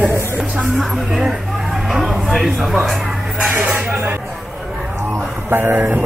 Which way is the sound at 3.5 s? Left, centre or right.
Right.